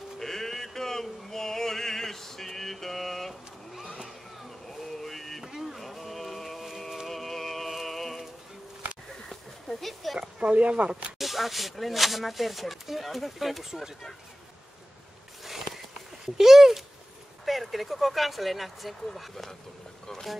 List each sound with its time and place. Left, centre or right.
0.2 s male singing: centre
4.6 s a sound: centre
5.4 s a sound: centre
7.1 s music: centre
9.2 s a sound: centre
9.8 s speech: centre
10.1 s speech: right
11.1 s speech: centre
15.4 s walk: centre
16.3 s speech: centre